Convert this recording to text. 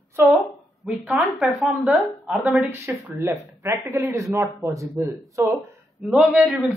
So we can't perform the arithmetic shift left. Practically it is not possible. So nowhere you will